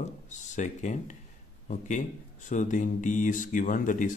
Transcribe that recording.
second. Okay, so then D is given, that is